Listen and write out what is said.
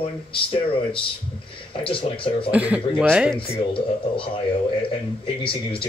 On steroids. I just want to clarify here. You bring up Springfield, Ohio, and ABC News did.